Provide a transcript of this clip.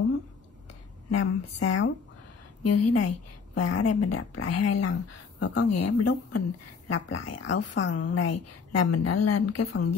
5, 6 như thế này. Và ở đây mình lặp lại hai lần, và có nghĩa lúc mình lặp lại ở phần này là mình đã lên cái phần.